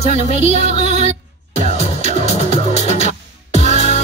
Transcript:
Turn the radio on.